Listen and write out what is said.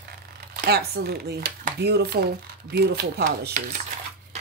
Absolutely beautiful, beautiful polishes.